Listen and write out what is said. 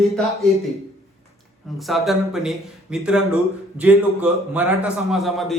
देता येते. साधारणपणे मित्रांनो, जे लोक मराठा समाजामध्ये